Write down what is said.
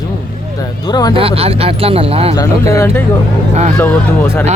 దూరం అంటే అట్లా అనాలా? అట్లా అను, లేదంటే ఇగో ఇట్లా వద్దు ఓసారి.